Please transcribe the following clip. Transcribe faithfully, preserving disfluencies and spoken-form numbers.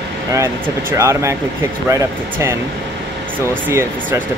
All right, the temperature automatically kicked right up to ten. So we'll see if it starts to